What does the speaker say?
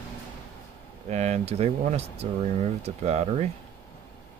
And do they want us to remove the battery?